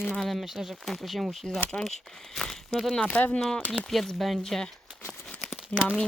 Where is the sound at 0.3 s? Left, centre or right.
Centre.